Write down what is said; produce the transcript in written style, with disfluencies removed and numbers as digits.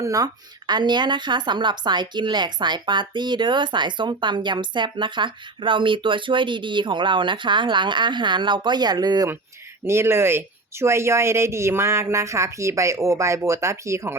เนาะอันเนี้ยนะคะสำหรับสายกินแหลกสายปาร์ตี้เด้อสายส้มตำยำแซ่บนะคะ เรามีตัวช่วยดีๆของเรานะคะ หลังอาหารเราก็อย่าลืม นี่เลยช่วยย่อยได้ดีมากนะคะ P Bio by โบตา P ของ